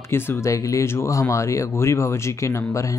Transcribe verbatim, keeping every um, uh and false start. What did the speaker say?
आपकी सुविधा के लिए जो हमारे अघोरी बाबा जी के नंबर हैं।